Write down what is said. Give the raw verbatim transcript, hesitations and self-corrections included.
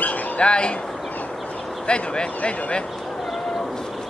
Dai. Dai dov'è? Dai dov'è?